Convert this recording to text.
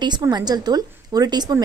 Teaspoon மஞ்சள் தூள், 1 teaspoon.